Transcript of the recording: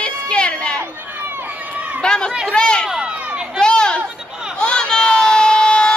Izquierda. Vamos, 3, 2, 1.